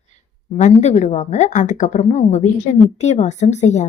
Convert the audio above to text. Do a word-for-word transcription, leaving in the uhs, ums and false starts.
வந்து விடுவாங்க. அதுக்கப்புறமா உங்கள் வீட்டில் நித்திய வாசம் செய்ய.